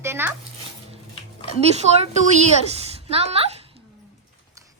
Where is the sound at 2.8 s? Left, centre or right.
Centre.